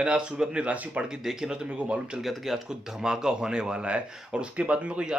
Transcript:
मैंने आज सुबह अपनी राशि पढ़ के देखी ना, तो मेरे को मालूम चल गया था कि आज कोई धमाका होने वाला है। और उसके बाद मेरे को याद